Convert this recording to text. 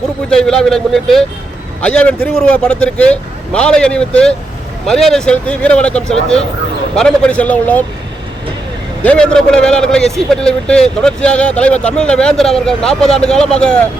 குரு பூஜை விழாவினை முன்னிட்டு ஐயாவின் திருவுருவ படத்திற்கு மாலை அணிவித்து மரியாதை செலுத்தி வீர வணக்கம் செலுத்தி பரமக்குடி செல்ல உள்ளோம். தேவேந்திர குல வேளாளர்களை எஸ்சி பட்டியலை விட்டு தொடர்ச்சியாக தலைவர் தமிழ் வேந்தர் அவர்கள் 40 ஆண்டு காலமாக